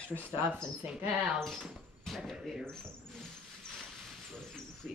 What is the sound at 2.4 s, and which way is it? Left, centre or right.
Speech, centre.